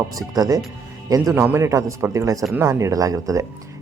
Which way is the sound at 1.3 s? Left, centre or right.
Right.